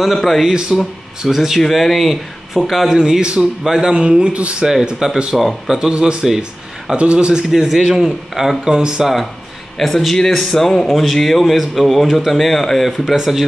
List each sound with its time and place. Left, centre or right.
0.4 s a man's voice: centre
3.6 s a man's voice: centre
3.9 s speech: centre
4.8 s a man's voice: centre
5.9 s speech: centre
7.4 s speech: centre
9.8 s a man's voice: centre